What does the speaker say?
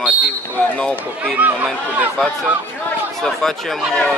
Aproximativ 9 copii în momentul de față, să facem.